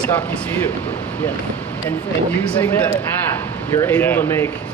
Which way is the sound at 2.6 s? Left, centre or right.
Centre.